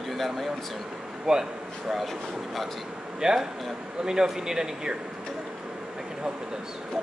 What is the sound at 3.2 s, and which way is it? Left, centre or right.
Speech, centre.